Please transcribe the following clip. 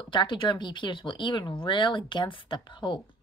Dr. Jordan B. Peterson will even rail against the Pope.